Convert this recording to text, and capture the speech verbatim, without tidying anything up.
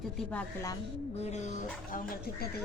சுற்றி பார்க்கலாம். வீடு அவங்க திட்டத்துக்கு.